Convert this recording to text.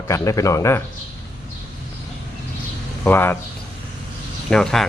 กันได้อพี่น้องเด้อ เพราะว่า แนวทาง